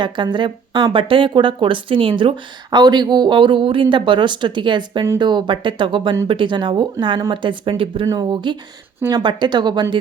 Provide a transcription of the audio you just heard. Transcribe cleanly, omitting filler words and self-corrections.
ಯಾಕಂದರೆ ಬಟ್ಟೆನೇ ಕೂಡ ಕೊಡಿಸ್ತೀನಿ ಅಂದರು. ಅವರಿಗೂ ಅವರು ಊರಿಂದ ಬರೋಷ್ಟೊತ್ತಿಗೆ ಹಸ್ಬೆಂಡು ಬಟ್ಟೆ ತೊಗೊಬಂದ್ಬಿಟ್ಟಿದ್ದು ನಾವು. ನಾನು ಮತ್ತು ಹಸ್ಬೆಂಡ್ ಇಬ್ಬರೂ ಹೋಗಿ ಬಟ್ಟೆ ತೊಗೊಬಂದಿದ್ದು.